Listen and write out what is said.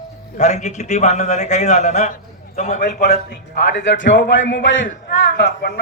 कारण की किती भांडण झाले, काही झालं ना, तर मोबाईल पडत नाही. आधी जर ठेव बाई मोबाईल. हा. पण.